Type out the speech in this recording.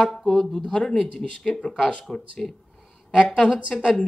বাক্য দু ধরনের জিনিসকে প্রকাশ করছে। একটা হচ্ছে তার।